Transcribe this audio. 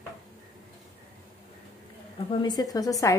अब हम इसे थोड़ा सा साइड।